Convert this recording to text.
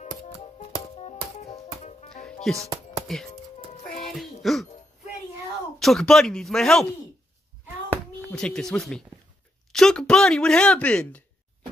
Yes. Freddy! Freddy, help! Choco Bonnie needs my help! Freddy, help me! I'm gonna take this with me. Choco Bonnie, what happened?